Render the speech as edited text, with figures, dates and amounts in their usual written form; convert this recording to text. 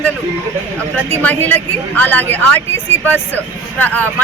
ప్రతి మహిళకి, అలాగే ఆర్టీసీ బస్.